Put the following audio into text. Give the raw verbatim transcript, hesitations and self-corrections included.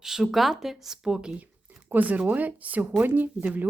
Шукати спокій. Козироги, сьогодні дивлюсь.